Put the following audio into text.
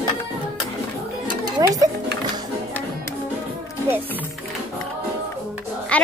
Where's it? This. I